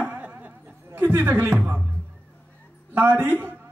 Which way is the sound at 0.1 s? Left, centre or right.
Right.